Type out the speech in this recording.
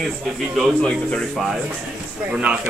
Is if we go to like the 35, we're not.